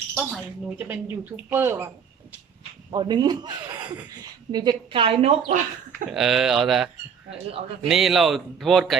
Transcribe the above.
เป้าหมายหนูจะเป็นยูทูบเบอร์ว่ะ บอกนึง หนูจะขายนกว่ะ เออเอาแต่ เออเอาแต่ นี่เราโพดไก่